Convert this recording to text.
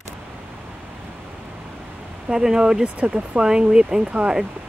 I don't know, just took a flying leap and caught a